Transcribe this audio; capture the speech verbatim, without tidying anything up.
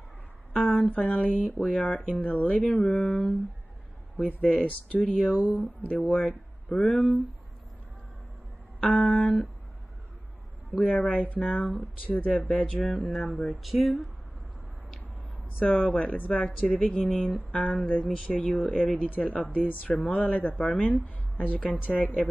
And finally, we are in the living room with the studio, the work room, and we arrive now to the bedroom number two. So well, let's back to the beginning and let me show you every detail of this remodeled apartment. As you can check, every